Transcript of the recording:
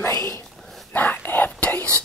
May not have taste.